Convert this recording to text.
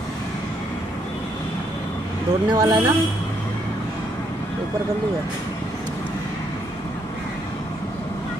दौड़ने वाला है ना, ऊपर कर लूँगा।